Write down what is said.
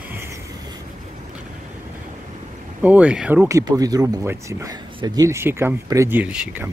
Ой, руки повідрубувати цим садільщикам, прядильщикам.